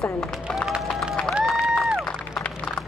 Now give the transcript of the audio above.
Sana.